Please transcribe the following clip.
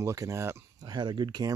Looking at. I had a good camera.